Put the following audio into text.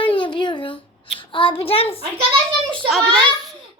Yapıyorum. Abiden Arkadaşlar Mustafa. Abiden.